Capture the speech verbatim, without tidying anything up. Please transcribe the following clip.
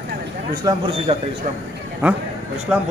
इस्लामपुर से जाता है, इस्लामपुर। हाँ। इस्लामपुर।